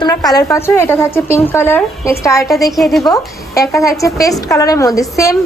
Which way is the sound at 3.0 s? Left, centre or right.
Centre.